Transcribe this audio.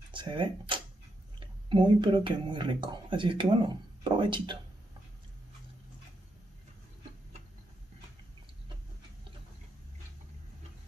Se ve muy pero que muy rico. Así es que bueno, provechito.